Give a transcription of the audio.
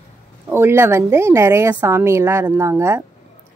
உள்ளே வந்து நிறைய சாமியெல்லாம் இருந்தாங்க.